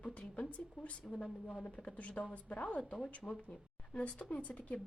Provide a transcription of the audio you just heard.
Потрібен цей курс, і вона на нього, наприклад, дуже довго збирала, то чому б ні. Наступний — це такі.